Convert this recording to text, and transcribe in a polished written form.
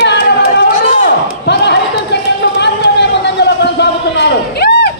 15 సెకండ్లు మాత్రమే ముందంజలో కొనసాగుతున్నారు.